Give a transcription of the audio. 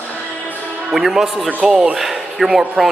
When your muscles are cold, you're more prone